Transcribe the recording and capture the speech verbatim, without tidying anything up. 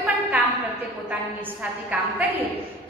પણ કામ પ્રત્યે પોતાની નિષ્ઠાથી કામ કરીએ.